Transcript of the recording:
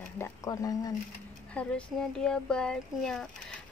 Ndak konangan. Harusnya dia banyak.